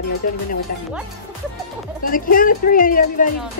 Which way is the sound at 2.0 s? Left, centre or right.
Left.